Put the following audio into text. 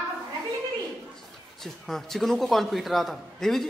हाँ, चिकनू को कौन पीट रहा था? देवी जी।